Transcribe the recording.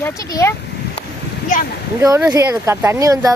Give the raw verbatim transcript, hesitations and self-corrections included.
வச்சுட்டு இங்க வாங்க. இங்கே ஒன்றும் செய்யாதுக்கா, தண்ணி வந்தால்.